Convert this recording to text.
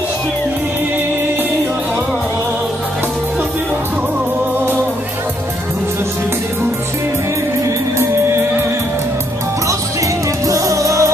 Ще пия.